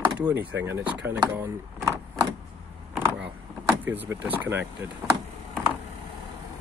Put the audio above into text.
do anything, and it's kind of gone, well, it feels a bit disconnected.